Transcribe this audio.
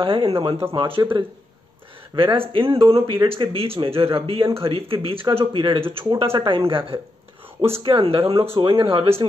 है in the month of March April. Whereas इन दोनों periods के बीच में जो रबी एंड खरीफ के बीच का जो पीरियड है, जो छोटा सा टाइम गैप है, उसके अंदर हम लोग sowing and harvesting.